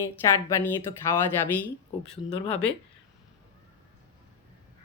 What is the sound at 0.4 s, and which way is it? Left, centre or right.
Speech, centre.